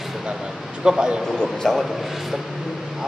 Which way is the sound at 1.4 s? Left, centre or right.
Centre.